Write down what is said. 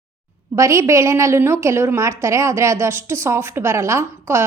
ಬರೀ ಬೇಳೆನಲ್ಲೂ ಕೆಲವ್ರು ಮಾಡ್ತಾರೆ, ಆದರೆ ಅದು ಅಷ್ಟು ಸಾಫ್ಟ್ ಬರಲ್ಲ.